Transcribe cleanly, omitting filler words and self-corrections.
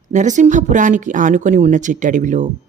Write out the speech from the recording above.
నరసింహపురానికి ఆనుకొని ఉన్న చిట్టడవిలో.